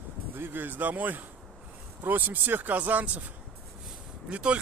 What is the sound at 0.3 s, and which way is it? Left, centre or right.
Speech, right.